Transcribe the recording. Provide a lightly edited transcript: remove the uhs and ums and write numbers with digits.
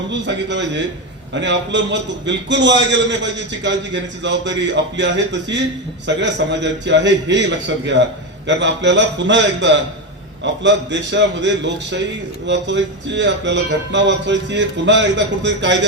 समजून सांगितलं पाहिजे आणि आपलं मत बिलकुल वाया गेलं नाही पाहिजे याची काळजी घेण्याची जबाबदारी आपली आहे, तशी सगळ्या समाजाची आहे, हेही लक्षात घ्या. कारण आपल्याला पुन्हा एकदा आपला देशामध्ये लोकशाही वाचवायची, आपल्याला घटना वाचवायची, पुन्हा एकदा कुठेतरी कायद्या.